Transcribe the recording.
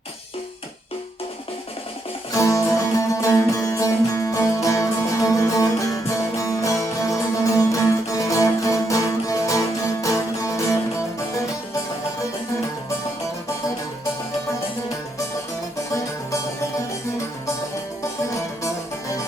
(no speech)